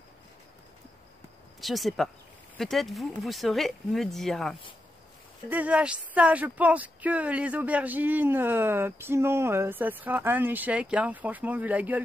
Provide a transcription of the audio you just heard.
Je sais pas. Peut-être vous, vous saurez me dire. Déjà ça, je pense que les aubergines, piments, ça sera un échec. Hein. Franchement, vu la gueule.